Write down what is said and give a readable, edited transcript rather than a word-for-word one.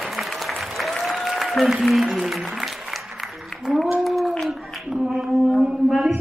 Continue. Oh, baris.